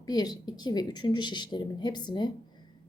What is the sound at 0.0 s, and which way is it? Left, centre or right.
A woman's voice, centre.